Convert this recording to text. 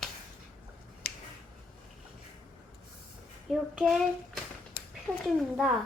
이렇게 펴줍니다.